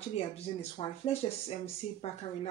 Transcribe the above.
Actually abusing his wife. Let's just sit back and relax.